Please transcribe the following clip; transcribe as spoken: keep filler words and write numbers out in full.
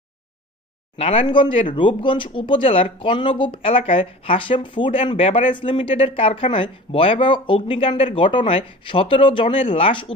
নারায়ণগঞ্জের রূপগঞ্জ উপজেলার কর্ণগোপ এলাকায় হাশেম food and beverage লিমিটেডের কারখানায় ভয়াবহ অগ্নিকাণ্ডের ঘটনায় সতেরো জনের লাশ।